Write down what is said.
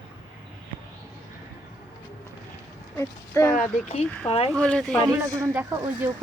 পাড়া দেখি, পাড়ায় হলুদ। কমলাগুলো দেখো, ওই যে।